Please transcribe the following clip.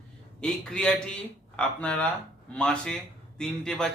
এই ক্রিয়াটি আপনারা মাসে 3টে বা